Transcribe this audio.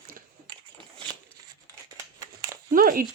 No i